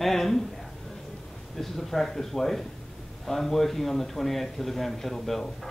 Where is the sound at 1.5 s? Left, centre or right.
Centre.